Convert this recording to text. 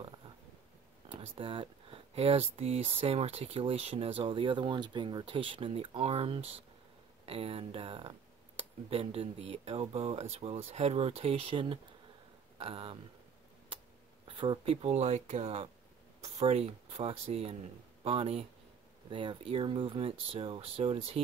There's that. He has the same articulation as all the other ones, being rotation in the arms and bend in the elbow, as well as head rotation. For people like Freddy, Foxy, and Bonnie, they have ear movement, so does he.